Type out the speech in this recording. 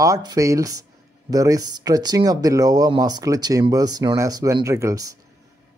Heart fails, there is stretching of the lower muscular chambers known as ventricles.